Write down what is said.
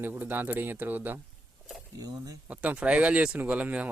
ఇప్పుడు దాంతో ఏం చేస్తాడు చూద్దాం. ఏముంది? మొత్తం ఫ్రైగా చేస్తుండు గొల్లం మీద.